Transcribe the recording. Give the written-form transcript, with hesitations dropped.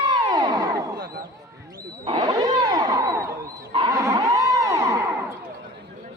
ఆహా!